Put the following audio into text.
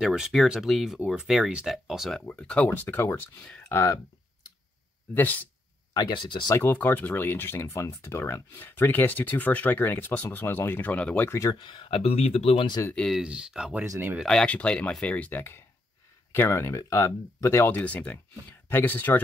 There were spirits, I believe, or fairies that also had cohorts, the cohorts. This, I guess it's a cycle of cards, was really interesting and fun to build around. 3 to cast, 2/2 first striker, and it gets +1/+1 as long as you control another white creature. I believe the blue ones is what is the name of it? I actually played it in my fairies deck. I can't remember the name of it, but they all do the same thing. Pegasus Charge.